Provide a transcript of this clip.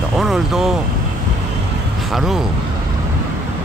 오늘도 하루.